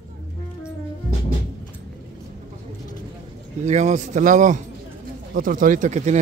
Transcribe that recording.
Llegamos a este lado, otro torito que tiene.